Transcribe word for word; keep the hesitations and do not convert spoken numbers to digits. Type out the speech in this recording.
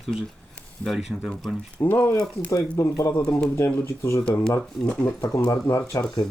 Którzy dali się temu ponieść. No ja tutaj jak byłem dwa lata temu, to widziałem ludzi, którzy ten, nar, na, taką nar, narciarkę.